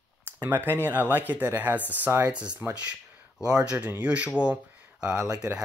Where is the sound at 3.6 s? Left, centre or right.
Centre.